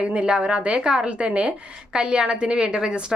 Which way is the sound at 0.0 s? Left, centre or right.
Right.